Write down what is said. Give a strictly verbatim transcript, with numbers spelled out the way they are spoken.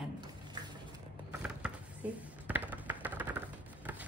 See?